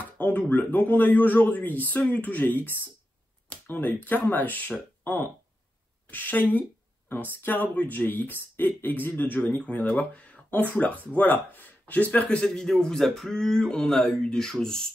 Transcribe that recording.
En double. Donc on a eu aujourd'hui ce Mewtwo GX, on a eu Carmache en Shiny, un Scarabrute GX et Exil de Giovanni qu'on vient d'avoir en full art. Voilà. J'espère que cette vidéo vous a plu. On a eu des choses